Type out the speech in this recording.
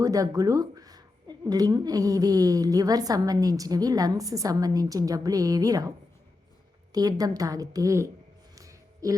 దగ్గులు, ఇవి లివర్ సంబంధించినవి, లంగ్స్ సంబంధించిన జబ్బులు ఏవి రావు తీర్థం తాగితే. ఇలా.